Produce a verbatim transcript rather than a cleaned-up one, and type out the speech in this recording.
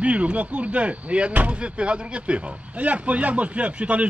Debilu, no kurde. Jedno mu się wpycha, drugie wpycha. A jak, po- jak masz przy, przy talerzu?